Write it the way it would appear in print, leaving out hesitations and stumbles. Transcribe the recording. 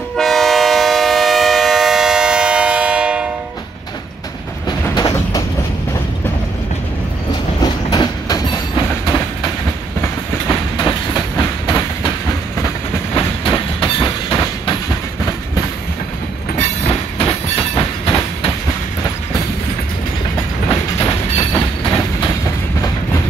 (no speech)